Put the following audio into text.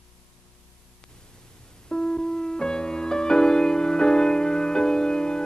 (no speech)